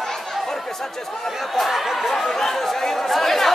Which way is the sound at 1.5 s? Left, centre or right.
Centre.